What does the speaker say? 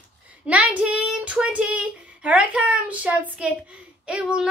19, 20, here I come, shouts Skip. It will